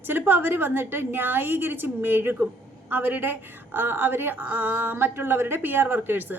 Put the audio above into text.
ചിലപ്പോൾ അവർ വന്നിട്ട് ന്യായീകരിച്ച് മെഴുകും. അവർ മറ്റുള്ളവരുടെ PR workers.